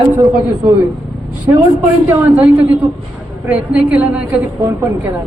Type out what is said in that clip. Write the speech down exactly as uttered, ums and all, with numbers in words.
स्वरूपाची सोय होईल. शेवटपर्यंत त्या माणसाने कधी तो प्रयत्न केला नाही, कधी फोन पण केला नाही.